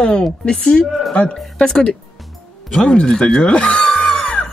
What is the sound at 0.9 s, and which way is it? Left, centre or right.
Speech, centre.